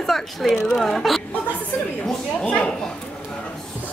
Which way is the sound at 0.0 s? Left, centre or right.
Centre.